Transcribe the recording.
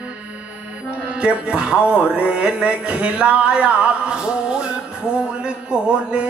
कि भंवरे ने खिलाया फूल, फूल को ले।